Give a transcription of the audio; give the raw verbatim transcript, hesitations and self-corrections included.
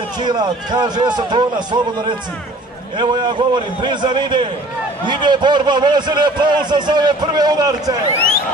Kila, kaže Esad Tona, slobodno reci. Evo ja govorim, Brizan ide, ide borba, može li aplauza za ove prve udarce?